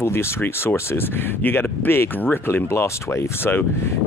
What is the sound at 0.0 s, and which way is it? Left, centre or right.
Speech, left.